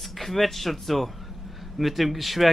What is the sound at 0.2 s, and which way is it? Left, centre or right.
Speech, centre.